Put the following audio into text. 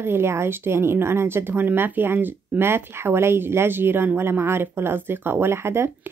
اللي عايشته، يعني انه أنا جد هون ما في حوالي لا جيران ولا معارف ولا أصدقاء ولا حدا.